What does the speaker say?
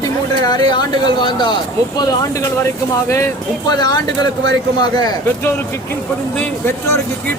3.5 ஆண்டுகள் வாழ்ந்தார். 30 ஆண்டுகள் வரைக்குமாக. 30 ஆண்டுகளுக்கு வரைக்குமாக. பெற்றோருக்கு கீழ்ப்படிந்து. பெற்றோருக்கு.